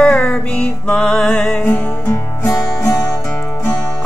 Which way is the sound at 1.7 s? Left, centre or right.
Centre.